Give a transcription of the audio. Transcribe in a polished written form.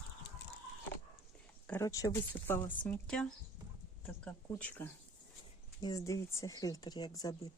Коротше, висипала сміття, така кучка. І дивіться, фільтр як забитий.